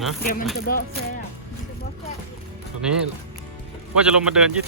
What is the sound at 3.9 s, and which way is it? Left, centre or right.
Speech, centre.